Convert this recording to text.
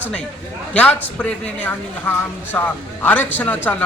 नाही. त्याच प्रेरणेने आम्ही हा आमचा आरक्षणाचा.